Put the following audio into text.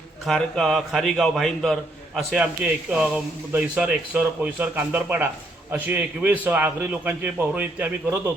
खारीगाव, भाईंदर असे आमचे एक दहिसर, एकसर, पोईसर, कांदरपाडा असे 21 आगरी लोकांचे पौरोहित्य आम्ही करत होतो.